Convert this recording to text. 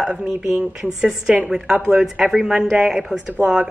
Of me being consistent with uploads every Monday. I post a vlog.